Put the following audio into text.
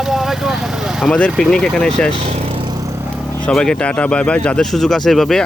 আমাদের পিকনিক এখানে শেষ। সবাইকে tata, bye bye. যাদের সুযোগ আছে এভাবে।